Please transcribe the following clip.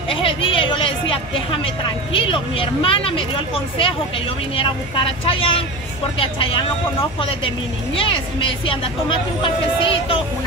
Ese día yo le decía, déjame tranquilo. Mi hermana me dio el consejo que yo viniera a buscar a Chayanne, porque a Chayanne lo conozco desde mi niñez. Y me decía, anda, tómate un cafecito, una